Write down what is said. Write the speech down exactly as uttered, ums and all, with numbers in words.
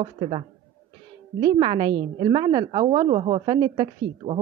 ده ليه معنيين. المعنى الأول وهو فن التكفيت، وهو.